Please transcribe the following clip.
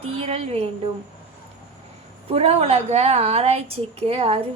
தீரல் வேண்டும். புற உலக ஆராய்ச்சிக்கு.